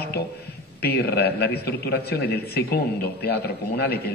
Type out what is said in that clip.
Per la ristrutturazione del secondo teatro comunale, che è